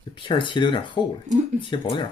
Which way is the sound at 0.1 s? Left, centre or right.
Centre.